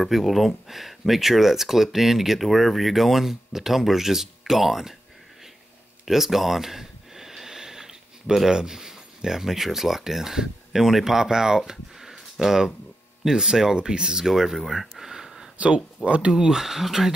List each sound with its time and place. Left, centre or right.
0.0 s speech: centre
6.0 s speech: centre
15.5 s speech: right
16.3 s speech: centre